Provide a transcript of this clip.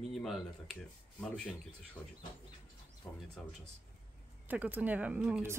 Minimalne takie, malusieńkie coś chodzi po mnie cały czas. Tego to nie wiem. Takie.